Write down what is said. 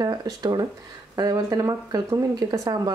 ഇഷ്ടമാണ്. അതേപോലെ തന്നെ മക്കൾക്കും എനിക്കൊക്കെ സാമ്പാർ.